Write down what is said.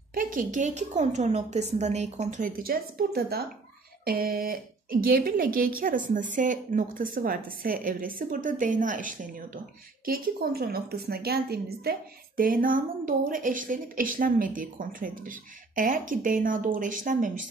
Peki G2 kontrol noktasında neyi kontrol edeceğiz? Burada da G1 ile G2 arasında S noktası vardı. S evresi. Burada DNA eşleniyordu. G2 kontrol noktasına geldiğimizde DNA'nın doğru eşlenip eşlenmediği kontrol edilir. Eğer ki DNA doğru eşlenmemişse